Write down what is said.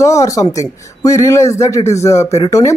Or something. We realize that it is peritoneum.